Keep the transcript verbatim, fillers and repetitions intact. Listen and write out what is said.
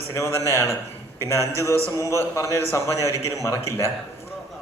Cinema തന്നെയാണ്. പിന്നെ അഞ്ച് ദിവസം മുമ്പ് പറഞ്ഞൊരു സംഭവം ഞാൻ ഒരിക്കലും മറക്കില്ല.